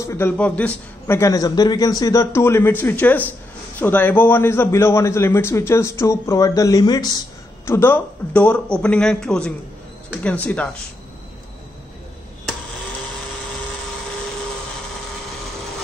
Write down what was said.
With the help of this mechanism. There we can see the two limit switches. So the above one is the below one is the limit switches to provide the limits to the door opening and closing. So you can see that.